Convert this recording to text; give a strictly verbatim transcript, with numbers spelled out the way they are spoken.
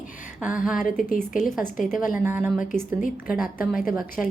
హారతి తీసుకెళ్ళి ఫస్ట్ అయితే వాళ్ళ నానమ్మకి ఇస్తుంది. ఇక్కడ అత్తమ్మ అయితే భక్ష్యాలు.